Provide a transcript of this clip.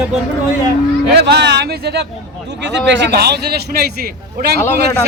এ ভাই, আমি যেটা 2 কেজি বেশি ভাও যেটা শুনাইছি ওটা আমি কমে দিছি।